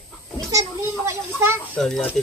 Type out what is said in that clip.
Minsan, ulihin mo nga yung isa. Ito, natin.